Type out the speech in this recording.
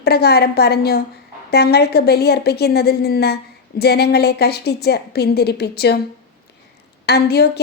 ഇപ്രകാരം പറഞ്ഞു തങ്ങൾക്ക് ബലിയർപ്പിക്കുന്നതിൽ നിന്ന് ജനങ്ങളെ കഷ്ടിച്ച് പിന്തിരിപ്പിച്ചു. അന്ത്യോക്യ.